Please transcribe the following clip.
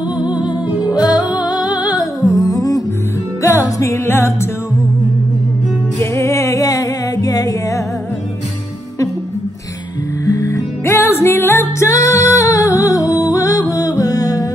Oh, girls need love too. Yeah, yeah, yeah, yeah. Girls need love too.